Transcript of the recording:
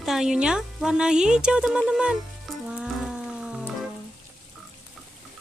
Tayunya warna hijau teman-teman. Wow.